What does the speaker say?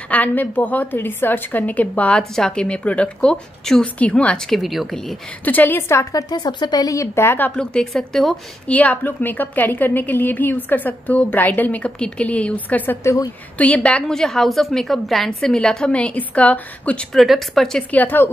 And मैं बहुत research करने के बाद जाके मैं प्रोडक्ट को चूज की हूँ आज के वीडियो के लिए। तो चलिए स्टार्ट करते हैं। सबसे पहले ये बैग आप लोग देख सकते हो, ये आप लोग मेकअप कैरी करने के लिए भी यूज कर सकते हो, bridal makeup kit के लिए यूज कर सकते हो। तो ये बैग मुझे house of makeup brand से मिला था। मैं इसका कुछ प्रोडक्ट्स परचेज किया था।